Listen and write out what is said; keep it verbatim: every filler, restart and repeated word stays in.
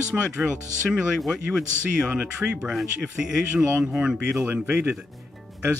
Use my drill to simulate what you would see on a tree branch if the Asian longhorn beetle invaded it. As